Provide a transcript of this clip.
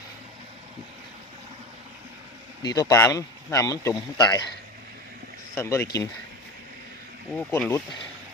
ดีตัวปลามันน้ำมันจมมันตาย สั่นบ่ได้กิน โอ้ก้นหลุด